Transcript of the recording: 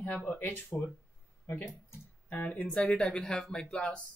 Have a h4, okay, and inside it I will have my class.